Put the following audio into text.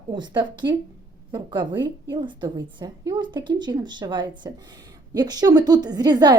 Уставки, рукави і ластовиця. І ось таким чином зшивається. Якщо ми тут зрізаємо